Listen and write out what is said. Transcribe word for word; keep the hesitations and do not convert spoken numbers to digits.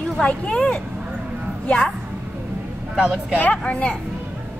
You like it? Yeah? That looks good. Yeah or nah?